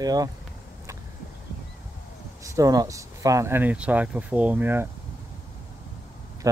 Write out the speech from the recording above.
Here. Still not found any type of form yet.